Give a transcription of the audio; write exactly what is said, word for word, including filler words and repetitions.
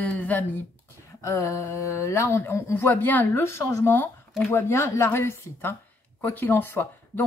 amis. Euh, là, on, on voit bien le changement, on voit bien la réussite, hein, quoi qu'il en soit. Donc,